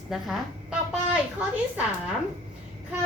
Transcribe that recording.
นะคะ ต่อไปข้อที่ 3